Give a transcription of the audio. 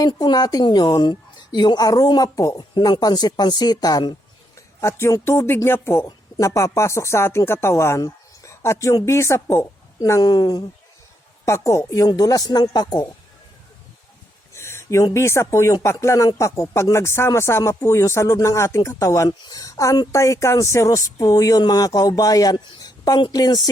Po natin yon, yung aroma po ng pansit-pansitan at yung tubig niya po napapasok sa ating katawan at yung bisa po ng pako, yung dulas ng pako, yung bisa po, yung pakla ng pako, pag nagsama-sama po yun sa loob ng ating katawan, anti-cancerous po yun, mga kaubayan, pang-cleansing.